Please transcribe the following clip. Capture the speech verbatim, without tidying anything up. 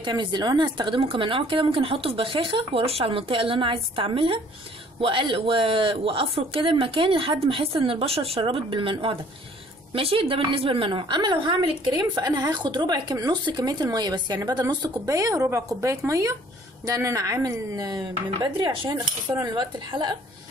تعمل إزاي. لو أنا هستخدمه كمنقوع كده ممكن احطه في بخاخه وارش على المنطقة اللي أنا عايزه استعملها وأقل و... وافرك كده المكان لحد ما أحس ان البشرة اتشربت بالمنقوع ده. ماشي، ده بالنسبة للمنقوع. اما لو هعمل الكريم فأنا هاخد ربع كم... نص كمية المية بس، يعني بدل نص كوباية ربع كوباية مية، لأن أنا عامل من بدري عشان اختصارا لوقت الحلقة.